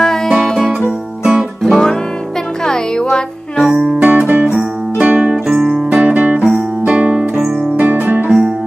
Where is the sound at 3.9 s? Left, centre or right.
Right.